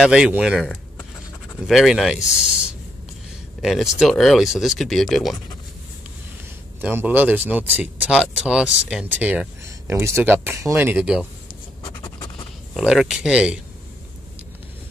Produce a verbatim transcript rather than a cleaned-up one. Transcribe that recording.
Have a winner. Very nice. And it's still early, so this could be a good one. Down below, there's no T. Tot, toss, and tear. And we still got plenty to go. The letter K.